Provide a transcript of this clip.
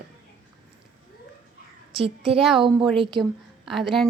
ചിത്തിര ആവുമ്പോഴേക്കും അത്.